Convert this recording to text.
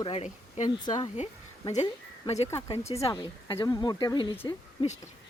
बोराडे यांचं आहे, म्हणजे माझे काकांचे जावई, माझ्या मोठ्या बहिणीचे मिस्टर.